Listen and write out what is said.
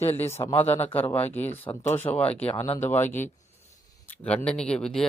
ಸಮಾಧಾನಕರವಾಗಿ, ಸಂತೋಷವಾಗಿ, ಆನಂದವಾಗಿ, ಗಂಡನಿಗೆ ವಿಧೇಯ.